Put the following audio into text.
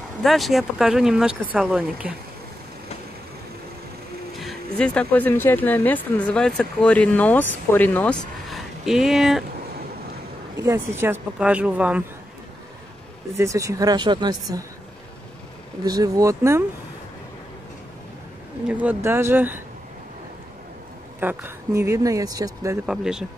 Дальше я покажу немножко Салоники. Здесь такое замечательное место, называется Коринос. Коринос. И я сейчас покажу вам. Здесь очень хорошо относятся к животным. И вот даже... Так, не видно, я сейчас подойду поближе.